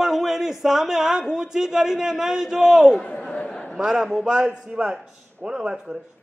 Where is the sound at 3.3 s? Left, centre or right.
Left.